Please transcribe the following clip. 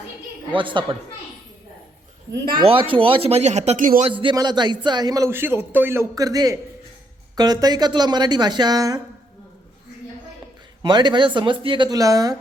Watch सापड. Watch, watch, माझी हातातली watch दे. मला जायचं आहे, मला उशीर होतोय, लवकर दे. कळतंय का तुला मराठी भाषा? मराठी भाषा समजतीये का तुला?